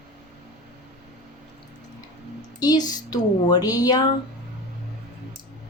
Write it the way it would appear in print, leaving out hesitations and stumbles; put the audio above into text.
Історія.